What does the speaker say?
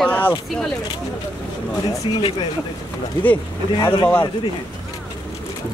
दिदी आज बवाल।